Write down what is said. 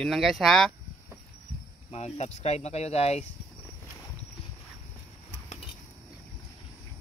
Yun lang guys ha. Mag-subscribe na kayo guys.